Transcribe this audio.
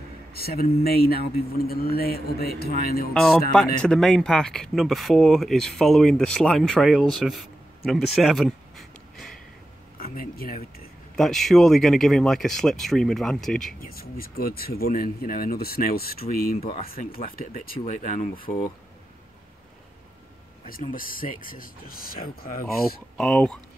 7 may now be running a little bit dry on the old stamina. Back to the main pack. Number 4 is following the slime trails of number 7. I mean, you know, that's surely going to give him like a slipstream advantage. Yeah, it's always good to run in, you know, another snail stream, but I think left it a bit too late there, number 4. As number 6 is just so close. Oh, oh.